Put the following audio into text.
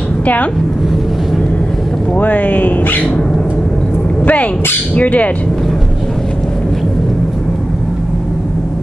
Down. Good boy. Bang! You're dead.